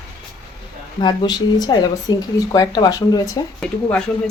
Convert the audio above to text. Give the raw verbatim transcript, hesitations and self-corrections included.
ভাত বসিয়ে দিয়েছি। আর দেখো সিঙ্কে কিছু কয়েকটা বাসন রয়েছে, এটুকু বাসন হয়েছে।